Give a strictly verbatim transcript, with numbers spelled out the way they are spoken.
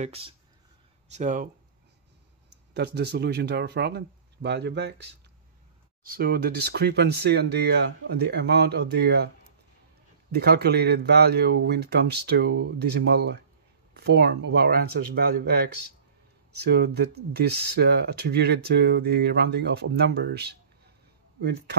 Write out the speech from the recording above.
So that's the solution to our problem, value of x. So the discrepancy on the uh, on the amount of the uh, the calculated value when it comes to decimal form of our answers value of x. So that this uh, attributed to the rounding off of numbers. When it